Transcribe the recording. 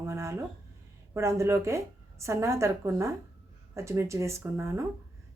పొంగనాలు. ఇప్పుడు అందులోకే సన్నగా తరుక్కున్న పచ్చిమిర్చి వేసుకున్నాను.